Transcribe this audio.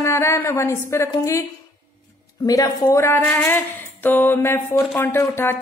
आ रहा है, मैं 1 इस पे रखूंगी। मेरा 4 आ रहा है तो मैं 4 काउंटर उठा।